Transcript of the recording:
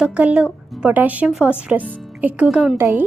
తొక్కల్లో potassium, phosphorus ఎక్కువగా ఉంటాయి.